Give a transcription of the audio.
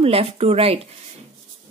left to right.